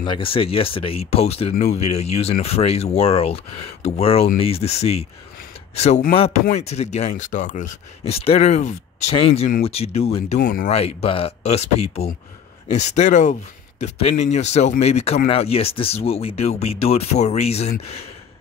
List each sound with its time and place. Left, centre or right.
0.0 s speech: left